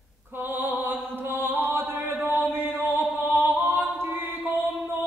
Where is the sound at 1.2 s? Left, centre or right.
Right.